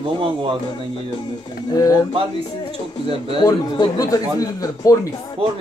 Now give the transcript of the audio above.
Boman Kuaför'den geliyorum efendim. Pormix'iniz çok güzel. Pormix, lütfen isminizi lütfen. Pormix.